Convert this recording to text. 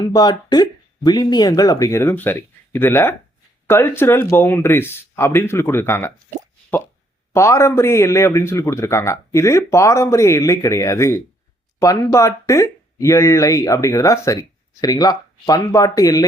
பண்பாட்டு விழுமியங்கள் அப்படிங்கிறதும் சரி. இதுல கல்ச்சுரல் பவுண்டரிஸ் அப்படின்னு சொல்லி கொடுத்துருக்காங்க. பாரம்பரிய எல்லை அப்படின்னு சொல்லி கொடுத்துருக்காங்க. இது பாரம்பரிய எல்லை கிடையாது, பண்பாட்டு எல்லை அப்படிங்கிறதா சரி. சரிங்களா? பண்பாட்டு எல்லை.